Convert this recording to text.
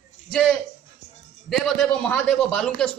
ଯେ ଦେବଦେବ ମହାଦେବ ବାଲୁଙ୍କେଶ୍ୱର।